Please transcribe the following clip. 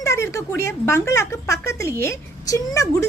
இருக்கக்கூடிய பங்களாக்கு பக்கத்திலேயே சின்ன குடிசை.